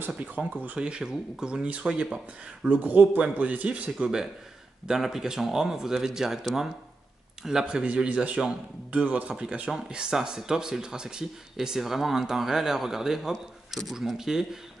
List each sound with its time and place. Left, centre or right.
0.4 s speech: right
4.8 s speech: centre